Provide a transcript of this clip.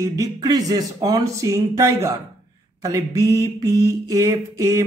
Decreases on seeing tiger. তাহলে B, P, F, M.